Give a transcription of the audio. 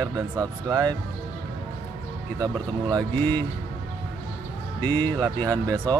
Dan subscribe. Kita bertemu lagi di latihan besok.